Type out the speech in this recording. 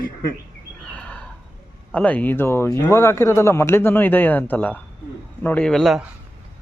ಅಲ್ಲ, ಇದು ಇವಾಗ ಹಾಕಿರೋದಲ್ಲ, ಮೊದಲಿಂದನೂ ಇದೆ ಅಂತಲ್ಲ. ನೋಡಿ ಇವೆಲ್ಲ.